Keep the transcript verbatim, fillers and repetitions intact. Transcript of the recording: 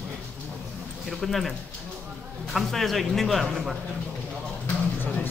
이로 끝나면 감싸여져 있는 거야, 없는 거야?